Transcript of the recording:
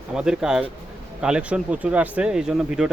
আমাদের কালেকশন প্রচুর আসছে, এই জন্য ভিডিওটা।